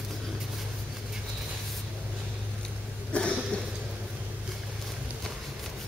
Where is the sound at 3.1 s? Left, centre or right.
Left.